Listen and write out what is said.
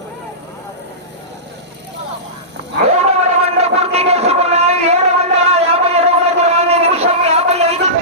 మూడవ రౌండ్ పూర్తి చేసుకున్నాయి. 750 అడుగుల దూరాన్ని నిమిషం 55.